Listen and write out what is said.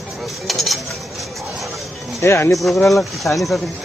ఏ అన్ని ప్రోగ్రాంలకు చైనీస్.